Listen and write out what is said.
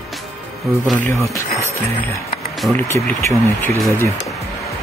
Выбрали, вот, поставили ролики облегченные через один.